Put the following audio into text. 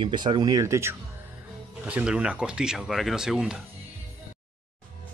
Empezar a unir el techo, haciéndole unas costillas para que no se hunda.